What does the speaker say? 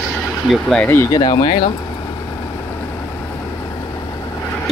Vượt lầy thấy gì chứ đau máy lắm.